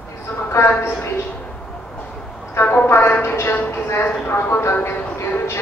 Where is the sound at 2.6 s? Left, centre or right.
Left.